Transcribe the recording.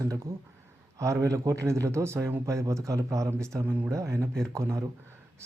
6,000 కోట్ల నిధులతో స్వయం ఉపాధి పథకాలు ప్రారంభిస్తామని కూడా ఆయన పేర్కొన్నారు.